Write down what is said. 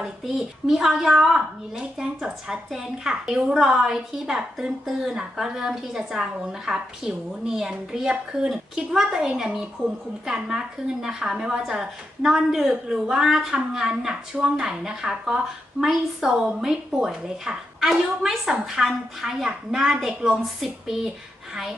Quality มีอย.มีเลขแจ้งจดชัดเจนค่ะริ้วรอยที่แบบตื้นๆนะก็เริ่มที่จะจางลงนะคะ ผิวเนียนเรียบขึ้น คิดว่าตัวเองเนี่ยมีภูมิคุ้มกันมากขึ้นนะคะ ไม่ว่าจะนอนดึกหรือว่าทำงานหนักช่วงไหนนะคะ ก็ไม่โทรมไม่ป่วยเลยค่ะ อายุไม่สำคัญถ้าอยากหน้าเด็กลง 10 ปีให้